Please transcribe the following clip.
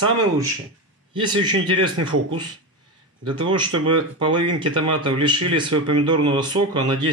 Самый лучший. Есть очень интересный фокус. Для того, чтобы половинки томатов лишили своего помидорного сока на 10.